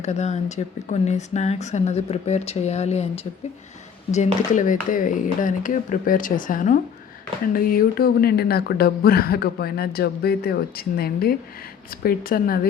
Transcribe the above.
కదా అని చెప్పి కొన్ని స్నాక్స్ అన్నది ప్రిపేర్ చేయాలి అని చెప్పి జంతికలు అయితే వేయడానికి ప్రిపేర్ చేశాను. అండ్ యూట్యూబ్ నుండి నాకు డబ్బు రాకపోయినా జబ్బు అయితే వచ్చిందండి. స్పెట్స్ అన్నది.